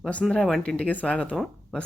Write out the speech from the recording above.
వసుంధర వంటింటికి స్వాగతం.